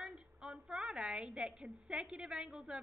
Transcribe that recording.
On Friday that consecutive angles of